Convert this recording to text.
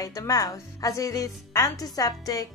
the mouth, as it is antiseptic.